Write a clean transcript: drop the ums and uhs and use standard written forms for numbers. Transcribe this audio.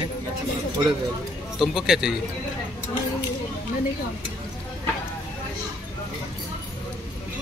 तुमको क्या चाहिए? मैं नहीं खाऊंगी।